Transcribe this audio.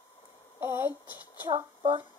Egy csapat.